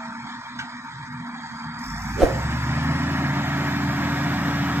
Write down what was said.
(no speech)